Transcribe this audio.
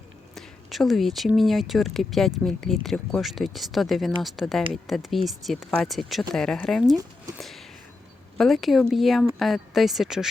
Чоловічі мініатюрки 5 мл коштують 199 та 224 гривні. Великий об'єм.